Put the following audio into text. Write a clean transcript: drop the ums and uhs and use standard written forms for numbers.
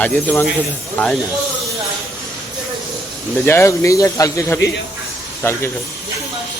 আজকে তো মাংস খায় না। যাই হোক, নিয়ে যা, কালকে খাবি, কালকে খাবি।